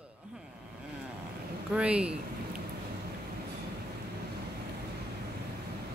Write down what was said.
Great.